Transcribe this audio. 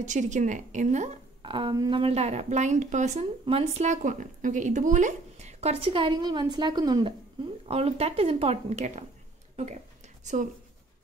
വെച്ചിരിക്കുന്നത് എന്ന് നമ്മളുടെ ആരാ, ബ്ലൈൻഡ് പേഴ്സൺ മനസ്സിലാക്കുവാണ്. ഓക്കെ, ഇതുപോലെ കുറച്ച് കാര്യങ്ങൾ മനസ്സിലാക്കുന്നുണ്ട്. All of that is important കേട്ടോ. Okay, so.